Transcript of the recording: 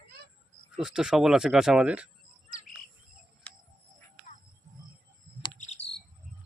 সুস্থ সবল আছে গাছ আমাদের।